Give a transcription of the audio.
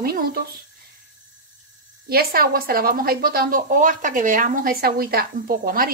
Minutos. Y esa agua se la vamos a ir botando o hasta que veamos esa agüita un poco amarilla.